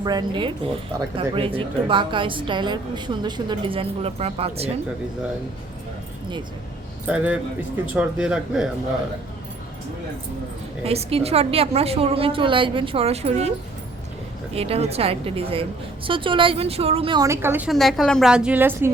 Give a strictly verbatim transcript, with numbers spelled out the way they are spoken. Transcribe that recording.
ব্র্যান্ডের। তো তার আগে তারপরে এই যে একটু বাঁকা স্টাইলের খুব সুন্দর সুন্দর ডিজাইনগুলো আপনারা পাচ্ছেন। একটা ডিজাইন। এই যে। চাইলে স্ক্রিনশট দিয়ে রাখলে আমরা স্ক্রিনশট দিয়ে আপনারা শোরুমে চলে আসবেন সরাসরি। এটা হচ্ছে আরেকটা ডিজাইন। সো চলে আসবেন শোরুমে, অনেক কালেকশন দেখালাম রাজ জুয়েলার্স।